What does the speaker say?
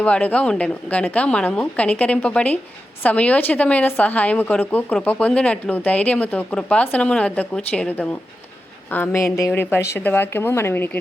వాడుగా ఉండెను గనుక మనము కనికరింపబడి సమయోచితమైన సహాయము కొరకు కృప పొందినట్లు ధైర్యముతో కృపాసనము వద్దకు చేరుదము. ఆమేన్. దేవుడి పరిశుద్ధ వాక్యము మన వినికి.